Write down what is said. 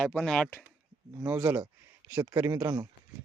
पण 8-9 झालं शेतकरी मित्रांनो.